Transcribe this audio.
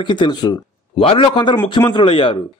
తెలుసు. వారిలో కొందరు ముఖ్యమంత్రులయ్యారు.